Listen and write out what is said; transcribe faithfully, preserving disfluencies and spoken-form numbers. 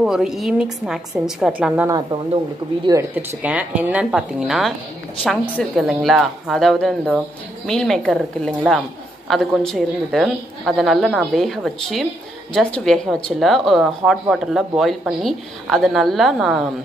ஒரு evening snacks செஞ்சு காட்டலான்னு தான் நான் இப்போ வந்து உங்களுக்கு வீடியோ எடுத்துகிட்ருக்கேன். என்னன்னு பார்த்தீங்கன்னா சங்க்ஸ் இருக்குது இல்லைங்களா, அதாவது இந்த மீல் மேக்கர் இருக்குது இல்லைங்களா, அது கொஞ்சம் இருந்தது. அதை நல்லா நான் வேக வச்சு, ஜஸ்ட் வேக வச்சில்ல, ஹாட் வாட்டரில் பாயில் பண்ணி அதை நல்லா நான்.